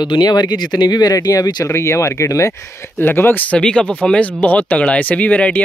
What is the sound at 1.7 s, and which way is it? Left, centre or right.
Speech, left.